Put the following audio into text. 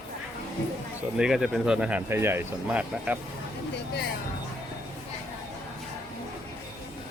ส่วนนี้ก็จะเป็นโซนอาหารไทยใหญ่ส่วนมากนะครับ